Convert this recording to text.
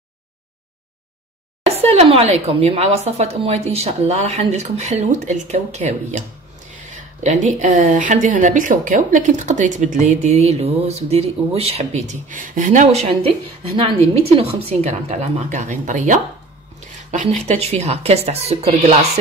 السلام عليكم. اليوم مع وصفات ام وليد ان شاء الله راح ندير لكم حلوة الكاوكاويه. يعني حندير هنا بالكاوكاو، لكن تقدري تبدلي، ديري لوز وديري واش حبيتي. هنا واش عندي؟ هنا عندي 250 غرام تاع la margarine طرية، راح نحتاج فيها كاس تاع السكر glacé.